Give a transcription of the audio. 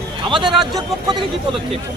আমাদের রাজ্যের পক্ষ থেকে কি পদক্ষেপ?